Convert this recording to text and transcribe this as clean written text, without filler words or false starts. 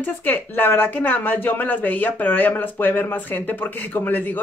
Que la verdad que nada más yo me las veía, pero ahora ya me las puede ver más gente porque, como les digo,